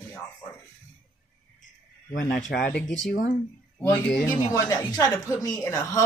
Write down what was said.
Me off for me. When I tried to get you one, you didn't Well, you can give me one now. You tried to put me in a hub.